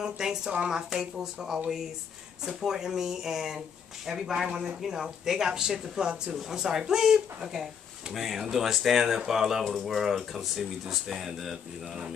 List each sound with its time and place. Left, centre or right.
0.0 s speech: centre
4.5 s speech: centre
4.8 s speech: centre